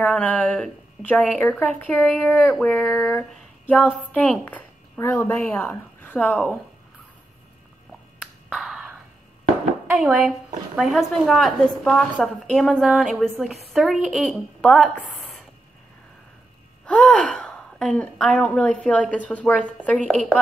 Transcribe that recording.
On a giant aircraft carrier where y'all stink real bad. So anyway, my husband got this box off of Amazon. It was like 38 bucks. And I don't really feel like this was worth 38 bucks.